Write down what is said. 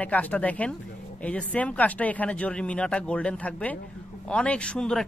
কাজটা দেখেন, এই যে সেম কাজটা এখানে জরির মিনাটা গোল্ডেন থাকবে, অনেক সুন্দর।